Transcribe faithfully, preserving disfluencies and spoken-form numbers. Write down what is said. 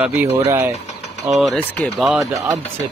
अभी हो रहा है और इसके बाद अब से।